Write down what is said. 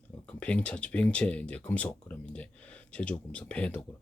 그 비행체 이제 금속, 그럼 이제 제조 금속 배도.